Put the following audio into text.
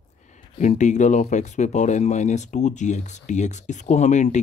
Integral of x पे power n minus 2 g x d x, इसको हमें।